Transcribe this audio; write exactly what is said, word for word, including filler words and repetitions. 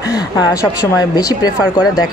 সবসময় বেশি প্রেফার করে। দেখা।